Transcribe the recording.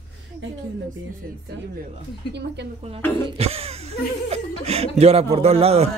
Es que uno es bien sensible, va. Y más que ando con la Llora por dos lados.